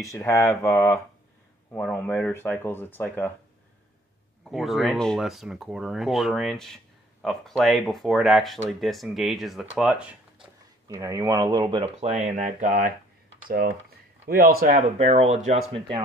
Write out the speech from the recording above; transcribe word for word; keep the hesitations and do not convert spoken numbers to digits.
You should have, uh, what on motorcycles, it's like a quarter inch. Usually a little less than a quarter inch. Quarter inch of play before it actually disengages the clutch. You know, you want a little bit of play in that guy. So we also have a barrel adjustment down.